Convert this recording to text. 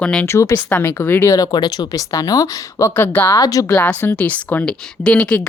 నేను చూపిస్తాను మీకు, వీడియోలో కూడా చూపిస్తాను. ఒక గాజు గ్లాసును తీసుకోండి. దీనికి